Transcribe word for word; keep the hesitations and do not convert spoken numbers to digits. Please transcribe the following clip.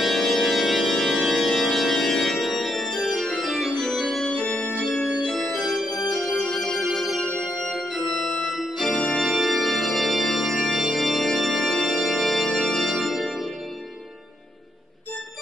(no speech)